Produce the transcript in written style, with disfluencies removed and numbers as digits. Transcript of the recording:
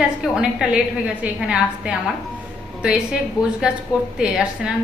আজকে অনেকটা লেট হয়ে গেছে এখানে আসতে আমার। তো এসে গোছগাছ করতে আর স্নান।